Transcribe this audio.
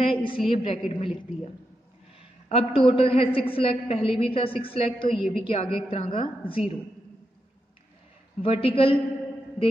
है इसलिए ब्रैकेट में लिख दिया। अब टोटल है 6 लाख, पहले भी था 6 लाख, तो ये भी क्या आ गया एक तरह का 0। वर्टिकल।